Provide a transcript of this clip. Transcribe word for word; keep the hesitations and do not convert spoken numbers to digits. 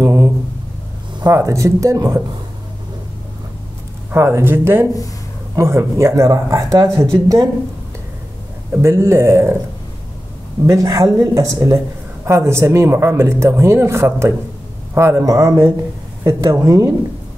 هذا جدا مهم، هذا جدا مهم، يعني راح احتاجها جدا بال بالحل الأسئلة. هذا نسميه معامل التوهين الخطي، هذا معامل التوهين.